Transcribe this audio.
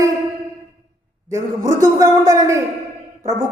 దేవునికి మృదువుగా ఉండాలని ప్రభు.